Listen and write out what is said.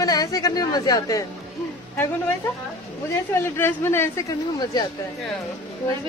ना ऐसे करने में मजे आते हैं, है गुन भाई साहब? मुझे ऐसे वाले ड्रेस में ना ऐसे करने में मजे आते हैं।